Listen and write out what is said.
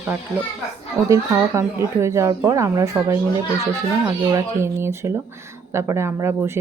কাটলো। ওদের খাওয়া কমপ্লিট হয়ে যাওয়ার পর আমরা সবাই মিলে বসেছিলাম। আগে ওরা খেয়ে নিয়েছিল, তারপরে আমরা বসে।